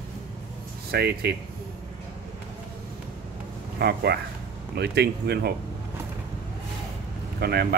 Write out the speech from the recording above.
Xay thịt, hoa quả mới tinh nguyên hộp. Con này em bán.